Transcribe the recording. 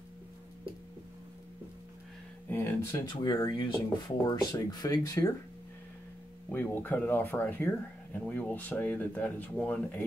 And since we are using 4 sig figs here, we will cut it off right here, and we will say that that is 1